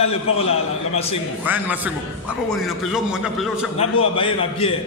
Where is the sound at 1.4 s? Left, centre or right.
Centre.